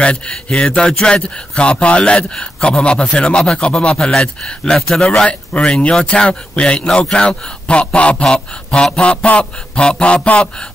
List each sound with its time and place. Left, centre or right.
0.0 s speech: centre